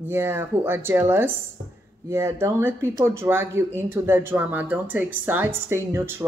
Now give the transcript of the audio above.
Yeah, who are jealous. Yeah, don't let people drag you into their drama. Don't take sides, stay neutral.